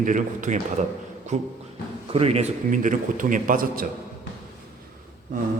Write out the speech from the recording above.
그로 인해서 국민들은 고통에 빠졌죠.